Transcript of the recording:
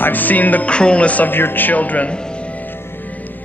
I've seen the cruelness of your children.